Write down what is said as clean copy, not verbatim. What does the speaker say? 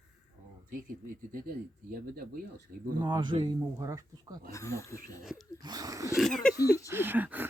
О, я би де боявся. Ну, а же йому в гараж пускати. А вона пустила.